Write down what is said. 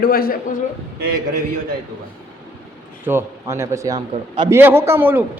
Advice આપો છો? એ ઘરે વિયો જાય તું ભાઈ. જો, અને પછી આમ કરો. આ બે હોકામ ઓલું.